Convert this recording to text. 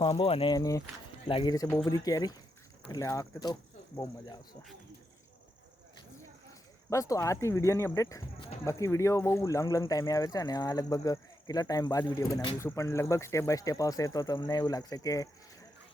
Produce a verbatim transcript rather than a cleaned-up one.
આંબો અને એની લાગી રહી છે બહુ બધી કેરી, એટલે આ વખતે તો બહુ મજા આવશે. બસ, તો આ હતી વિડીયોની અપડેટ. બાકી વિડીયો બહુ લોંગ લોંગ ટાઈમે આવે છે અને આ લગભગ કેટલા ટાઈમ બાદ વિડીયો બનાવું છું, પણ લગભગ step by step આવશે તો તમને એવું લાગશે કે.